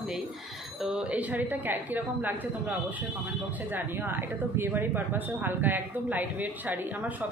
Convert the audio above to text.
নেই। তো এই শাড়িটা কীরকম লাগছে তোমরা অবশ্যই কমেন্ট বক্সে জানিও। এটা তো বিয়েবাড়ি পারপাসেও হালকা একদম লাইট ওয়েট শাড়ি। আমার সব।